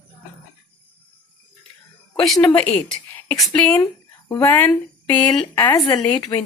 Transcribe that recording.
Question number 8. Explain wan pale as the late winter.